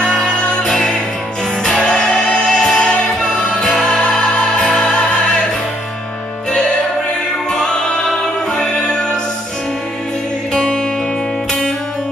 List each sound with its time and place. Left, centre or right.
0.7 s music: centre
7.5 s music: centre
10.5 s music: centre